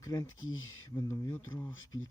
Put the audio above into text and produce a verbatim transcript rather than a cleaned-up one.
Krętki będą jutro, szpilki.